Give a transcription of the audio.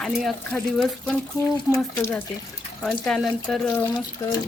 आणि अख्खा दिवस पण खूप मस्त जाते. आणि त्यानंतर मस्त.